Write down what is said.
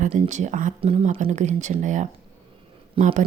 ఆరాధించే ఆత్మను మాకు అనుగ్రహించండి అయ్యా. మా పని.